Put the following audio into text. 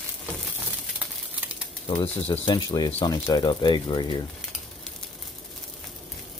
So this is essentially a sunny side up egg right here.